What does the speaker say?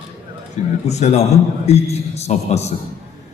Şimdi bu selamın ilk safhası.